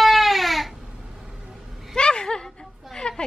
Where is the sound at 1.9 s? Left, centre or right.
Left.